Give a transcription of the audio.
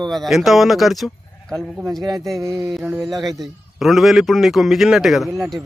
ఎంత అన్న ఖర్చు? కలుపుకు మంచిగా అయితే 1000 2000 దాకా అవుతాయి. 2000 ఇప్పుడు నీకు మిగిలినట్టే కదా? మిగిలినట్టు.